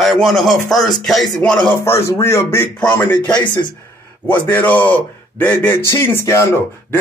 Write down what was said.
And one of her first cases, one of her first real big prominent cases was that cheating scandal.